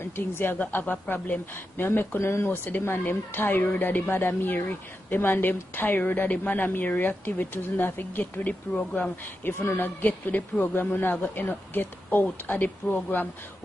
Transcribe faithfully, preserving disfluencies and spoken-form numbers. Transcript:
Things you gonna have a problem. Me I make you know say the man them tired of the Mother Mary. The man them tired of the Mother Mary activities and have to get to the program. If you not get to the program, you not gonna get out of the program.